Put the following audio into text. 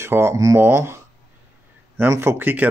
Ha ma nem fog kikerülni.